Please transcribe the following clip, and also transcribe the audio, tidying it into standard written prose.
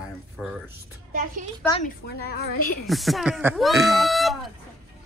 I'm first. Dad, can you just buy me Fortnite already? What?